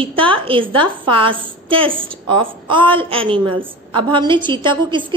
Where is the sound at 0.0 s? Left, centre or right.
Centre.